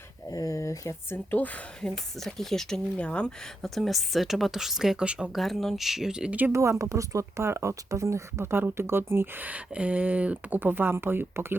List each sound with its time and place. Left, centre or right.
0.3 s a sound: left
1.1 s speech: left
1.8 s speech: centre
3.6 s speech: centre
5.4 s speech: centre
6.5 s speech: right